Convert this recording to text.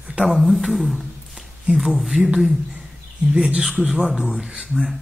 Eu estava muito envolvido em ver discos voadores, né?